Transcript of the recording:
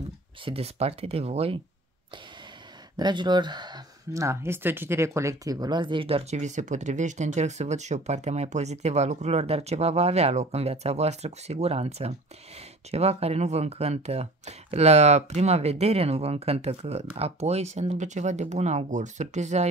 Se desparte de voi? Dragilor, na, este o citire colectivă. Luați de aici doar ce vi se potrivește. Încerc să văd și o parte mai pozitivă a lucrurilor, dar ceva va avea loc în viața voastră cu siguranță. Ceva care nu vă încântă. La prima vedere nu vă încântă, că apoi se întâmplă ceva de bun augur. Surpriza.